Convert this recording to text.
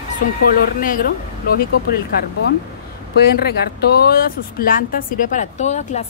Es un color negro, lógico por el carbón. Pueden regar todas sus plantas, sirve para toda clase.